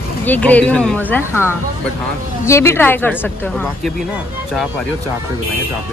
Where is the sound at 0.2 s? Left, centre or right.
Centre.